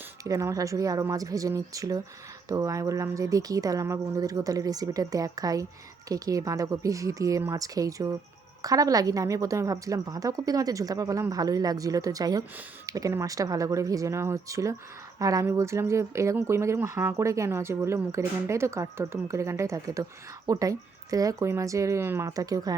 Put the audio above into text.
এখানে আমার শাশুড়ি আরও মাছ ভেজে নিচ্ছিলো। তো আমি বললাম যে দেখি তাহলে আমার বন্ধুদেরকেও তাহলে রেসিপিটা দেখাই, কে কে বাঁধাকপি দিয়ে মাছ খেয়েছো। খারাপ লাগে না, আমি প্রথমে ভাবছিলাম বাঁধাকপি মাছের ঝোল, তারপর বললাম ভালোই লাগছিলো। তো যাই হোক, এখানে মাছটা ভালো করে ভেজে নেওয়া হচ্ছিলো। আর আমি বলছিলাম যে এরকম কই মাছ এরকম হাঁ করে কেন আছে, বললো মুখের এখানটাই তো কাটতে, তো মুখের এখানটাই থাকে, তো ওটাই। তো যাই হোক, কই মাছের মাথা কেউ খায়।